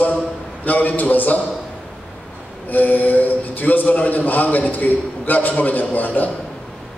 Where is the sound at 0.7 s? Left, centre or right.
Left.